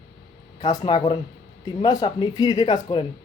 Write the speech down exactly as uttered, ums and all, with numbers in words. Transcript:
কাজ না করেন, তিন মাস আপনি ফ্রিতে কাজ করেন।